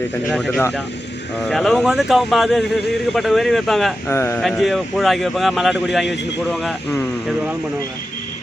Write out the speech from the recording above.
கஞ்சி மட்டும்தான். தான். சிலவங்க வந்து அது இருக்கப்பட்ட மாதிரி வைப்பாங்க. கஞ்சி கூழாக்கி வைப்பாங்க, மல்லாட்டு கொடி வாங்கி வச்சுன்னு போடுவாங்க. எது வேணாலும் பண்ணுவாங்க.